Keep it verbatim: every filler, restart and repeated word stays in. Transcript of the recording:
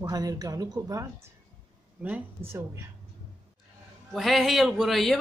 وهنرجع لكم بعد ما نسويها. وها هي الغريبة.